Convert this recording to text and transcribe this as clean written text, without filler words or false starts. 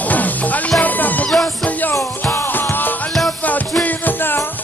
I love my Russell, y'all. I love my Trina now.